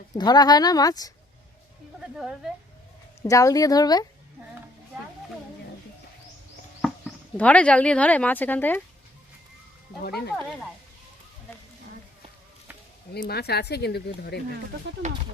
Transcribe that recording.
ধরা হয় না মাছ? জাল দিয়ে ধরবে? ধরে, জাল দিয়ে ধরে মাছ এখান থেকে? ধরে না। আমি মাছ আছে কিন্তু কেউ ধরে না।